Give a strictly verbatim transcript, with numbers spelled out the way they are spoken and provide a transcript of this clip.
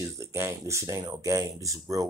Is a game. This shit ain't no game. This is real.